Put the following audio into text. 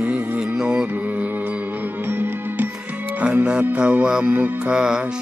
乗る。あなたは昔。